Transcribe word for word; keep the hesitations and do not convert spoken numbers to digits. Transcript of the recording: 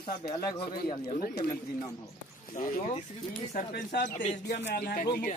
साहब अलग हो गई या मुख्यमंत्री नाम हो। तो ये सरपंच साहब S D M में आल है वो।